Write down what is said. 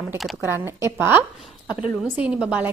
එකතු කරන්න එපා. අපිට ලුණු සීනි බබාලා.